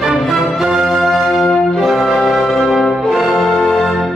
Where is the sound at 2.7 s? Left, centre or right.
Centre.